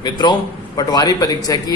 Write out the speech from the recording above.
मित्रों, पटवारी परीक्षा की।